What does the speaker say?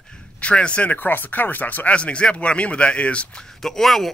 transcend across the coverstock. So as an example, what I mean by that is the oil will